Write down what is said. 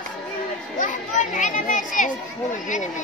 واحد معنا ما جاش.